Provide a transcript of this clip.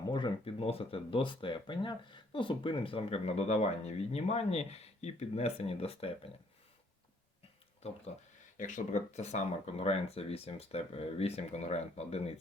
Можемо підносити до степеня, ну, зупинимося, наприклад, на додаванні, відніманні і піднесенні до степеня. Тобто, якщо брати це сама конгруенція 8 конгруентна одиниці.